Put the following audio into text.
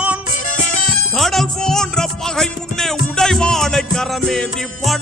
கடல் போன்ற பகை முன்னே உடைவாளை கரமேந்தி.